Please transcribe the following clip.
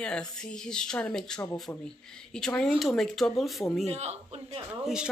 Yes, he's trying to make trouble for me. He's trying to make trouble for me. No, no. He's